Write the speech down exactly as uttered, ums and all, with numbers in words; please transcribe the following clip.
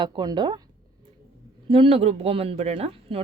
ಹಾಕ್ಕೊಂಡು ನುಣ್ಣಗೆ ರುಬ್ಕೊಂಬಂದ್ಬಿಡೋಣ. ನೋಡಿ.